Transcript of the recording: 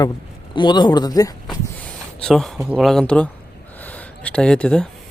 ಮುಗ್ದ ಹೋಗ್ಬಿಡ್ತೈತಿ. ಸೊ ಒಳಗಂತೂ ಇಷ್ಟ ಆಗೈತಿ ಇದು.